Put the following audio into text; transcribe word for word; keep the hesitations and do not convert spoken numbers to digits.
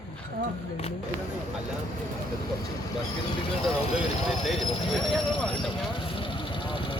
അല്ല, മറ്റത് കുറച്ച് വർക്ക് ചെയ്തുകൊണ്ടിരിക്കുന്നുണ്ട്.